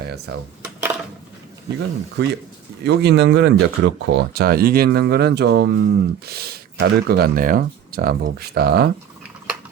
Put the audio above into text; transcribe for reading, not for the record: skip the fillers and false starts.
사우. 이건 거의 여기 있는 거는 이제 그렇고, 자, 이게 있는 거는 좀 다를 것 같네요. 자, 한번 봅시다.